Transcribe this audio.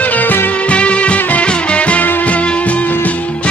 (no speech)